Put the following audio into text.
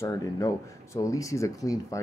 And no. So at least he's a clean fighter.